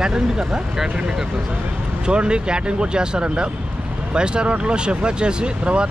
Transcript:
Catering కదా? Catering भी करता सर. చూడండి, క్యాటరింగ్ కూడా చేస్తారంట. 5 స్టార్ హోటల్లో షెఫ్గా చేసి తర్వాత.